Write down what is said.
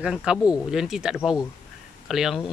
Akan kabur, jadi nanti tak ada power. Kalau yang